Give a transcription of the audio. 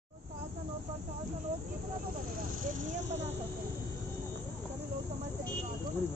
शासन और प्रशासन और कितना तो करेगा, एक नियम बना सकते हैं, सभी लोग समझते हैं इस बात को।